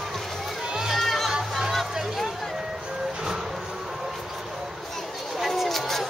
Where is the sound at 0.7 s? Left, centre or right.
Centre.